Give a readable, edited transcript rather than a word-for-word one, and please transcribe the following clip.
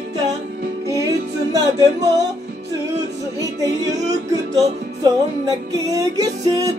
た。いつまでも続いてゆくと、そんな気がし